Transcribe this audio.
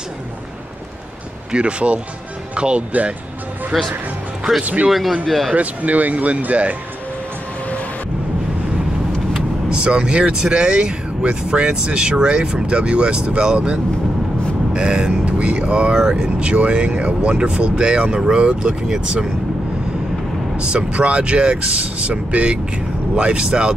Beautiful, cold day. Crisp New England day. Crisp New England day. So I'm here today with Francis Charest from WS Development, and we are enjoying a wonderful day on the road, looking at some projects, some big lifestyle